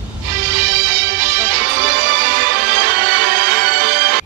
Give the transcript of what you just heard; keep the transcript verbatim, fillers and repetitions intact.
Oh, it's yellow.